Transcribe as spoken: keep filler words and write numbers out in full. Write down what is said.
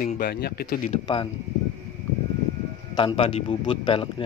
Paling banyak itu di depan, tanpa dibubut peleknya.